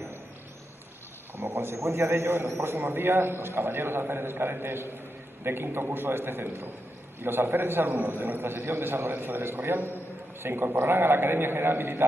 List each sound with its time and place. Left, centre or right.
1.3 s a man's voice: right